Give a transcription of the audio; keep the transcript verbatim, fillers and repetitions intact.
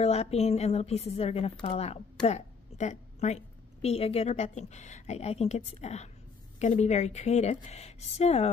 Overlapping and little pieces that are gonna fall out, but that might be a good or bad thing. I, I think it's uh, gonna be very creative. So.